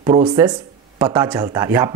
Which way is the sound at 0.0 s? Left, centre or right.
Centre.